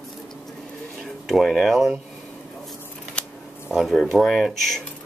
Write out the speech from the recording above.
Dwayne Allen, Andre Branch,